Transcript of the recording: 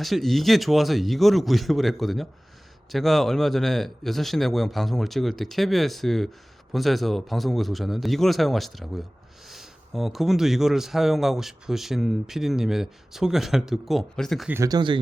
사실 이게 좋아서 이거를 구입을 했거든요. 제가 얼마 전에 6시 내 고향 방송을 찍을 때 KBS 본사에서 방송국에서 오셨는데 이걸 사용하시더라고요. 그분도 이거를 사용하고 싶으신 PD님의 소견을 듣고 어쨌든 그게 결정적인.